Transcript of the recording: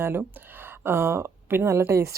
പിന്നെ നല്ല ടേസ്റ്റ്.